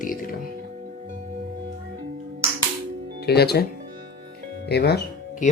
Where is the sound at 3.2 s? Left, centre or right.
Left.